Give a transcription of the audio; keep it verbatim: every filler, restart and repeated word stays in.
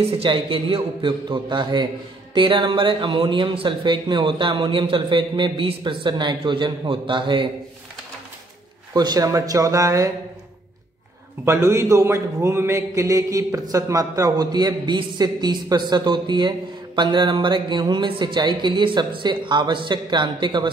सिंचाई के लिए उपयुक्त होता है। तेरह नंबर है अमोनियम सल्फेट में होता है, अमोनियम सल्फेट में बीस प्रतिशत नाइट्रोजन होता है। क्वेश्चन नंबर चौदह है, बलुई दोमट भूमि में क्ले की प्रतिशत मात्रा होती है बीस से तीस प्रतिशत होती है। पंद्रह नंबर है, गेहूं में सिंचाई के लिए सबसे आवश्यक क्रांतिक।